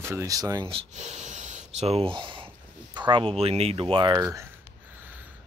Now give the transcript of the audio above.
For these things. So probably need to wire.